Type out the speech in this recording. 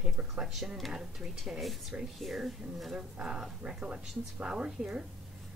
Paper collection and added 3 tags right here, and another Recollections flower here.